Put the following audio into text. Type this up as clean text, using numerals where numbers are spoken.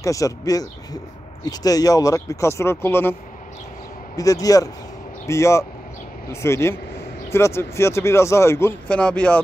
Arkadaşlar bir iki de yağ olarak bir Castrol kullanın. Bir de diğer bir yağ söyleyeyim. Fiyatı biraz daha uygun. Fena bir yağ.